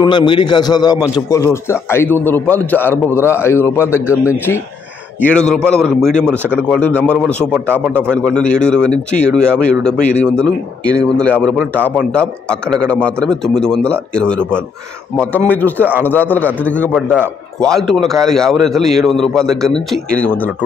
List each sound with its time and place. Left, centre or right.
0.0 s a man's voice: centre
5.2 s a man's voice: centre
7.5 s speech: centre
8.4 s a man's voice: centre
11.6 s speech: centre
12.1 s a man's voice: centre